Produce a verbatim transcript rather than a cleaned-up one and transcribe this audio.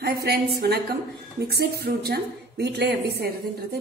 Hi friends, வணக்கம். Mixed fruit jam வீட்டிலே எப்படி செய்கிறதுன்றது.